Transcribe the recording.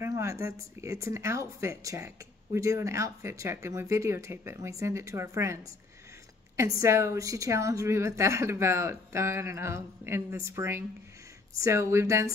Grandma, it's an outfit check. We do an outfit check and we videotape it and we send it to our friends. And so she challenged me with that about, I don't know, in the spring. So we've done